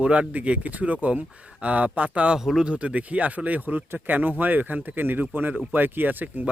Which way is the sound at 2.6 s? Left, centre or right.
Right.